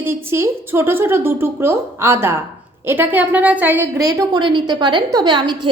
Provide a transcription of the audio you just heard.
দিচ্ছি ছোট ছোট দু টুকরো আদা। এটাকে আপনারা চাইলে গ্রেটও করে নিতে পারেন, তবে আমি